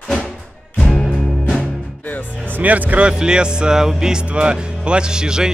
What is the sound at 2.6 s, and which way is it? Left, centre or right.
Speech, right.